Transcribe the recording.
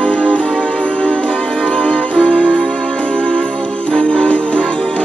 (no speech)